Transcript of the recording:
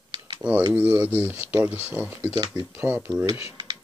Well, even though I didn't start this off exactly properish.